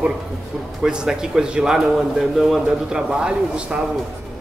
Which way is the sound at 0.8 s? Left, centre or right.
Centre.